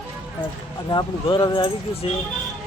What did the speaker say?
અને આપણું ઘર હવે આવી ગયું છે.